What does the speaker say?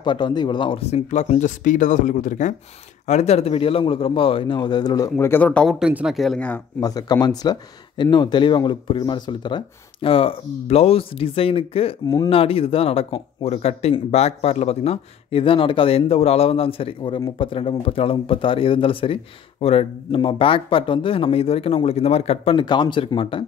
Part வந்து இவ்வளோ தான். ஒரு சிம்பிளாக கொஞ்சம் ஸ்பீடாக தான் சொல்லி கொடுத்துருக்கேன். அடுத்த வீடியோவில் உங்களுக்கு ரொம்ப இன்னும் இதில் உங்களுக்கு ஏதோ டவுட் இருந்துச்சுன்னா கேளுங்க கமெண்ட்ஸில், இன்னும் தெளிவாக உங்களுக்கு புரியுற மாதிரி சொல்லித்தரேன். ப்ளவுஸ் டிசைனுக்கு முன்னாடி இதுதான் நடக்கும். ஒரு கட்டிங் பேக் பார்ட்டில் பார்த்திங்கன்னா இதுதான் நடக்காது. எந்த ஒரு அளவு இருந்தாலும் சரி, ஒரு 32, 34, 36 எது இருந்தாலும் சரி, ஒரு நம்ம பேக் பார்ட் வந்து நம்ம இது வரைக்கும் நான் உங்களுக்கு இந்த மாதிரி கட் பண்ணி காமிச்சிருக்க மாட்டேன்.